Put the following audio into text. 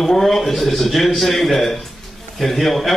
World. It's a ginseng that can heal.